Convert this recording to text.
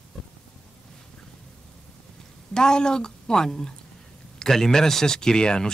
Dialogue 1. Καλημέρα σας, κυρία.